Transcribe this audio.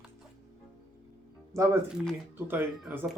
Nawet i tutaj.